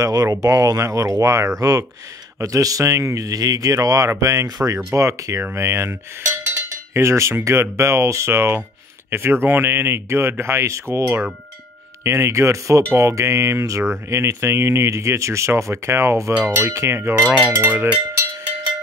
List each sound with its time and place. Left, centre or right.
0.0 s speech: right
6.5 s cowbell: right
9.1 s speech: right
16.3 s a sound: right